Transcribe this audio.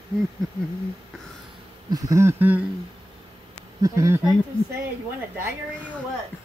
What are you trying to say? You want a diary or what?